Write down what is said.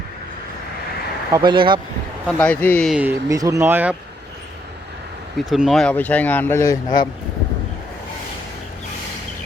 เอาไปเลยครับ ท่านใดที่มีทุนน้อยครับ มีทุนน้อยเอาไปใช้งานได้เลยนะครับ